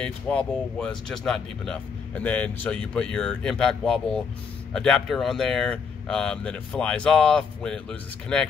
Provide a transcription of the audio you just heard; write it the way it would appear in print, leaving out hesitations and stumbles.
Wobble was just not deep enough. And then so you put your Impact Wobble adapter on there, then it flies off when it loses connection.